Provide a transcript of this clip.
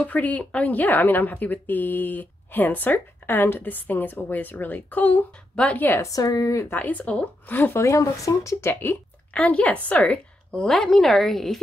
Pretty, I mean, yeah, I mean, I'm happy with the hand soap, and this thing is always really cool. But yeah, so that is all for the unboxing today. And yeah, so let me know if